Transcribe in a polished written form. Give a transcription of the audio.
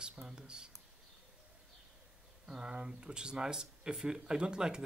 Expand this, and which is nice. If you, I don't like.